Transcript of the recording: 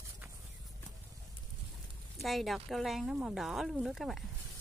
Đây đọt cao lan nó màu đỏ luôn đó các bạn.